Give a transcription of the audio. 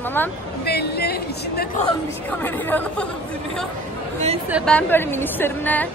Ama belli içinde kalmış, kamerayı alıp alıp duruyor. Neyse, ben böyle minişlerimle.